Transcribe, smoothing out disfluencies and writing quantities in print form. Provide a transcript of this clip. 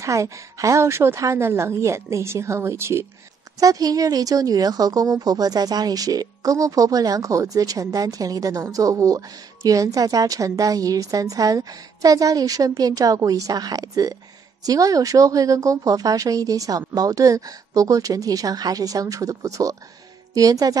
菜，还要受他人的冷眼，内心很委屈。在平日里，就女人和公公婆婆在家里时，公公婆婆两口子承担田里的农作物，女人在家承担一日三餐，在家里顺便照顾一下孩子。尽管有时候会跟公婆发生一点小矛盾，不过整体上还是相处的不错。女人在家。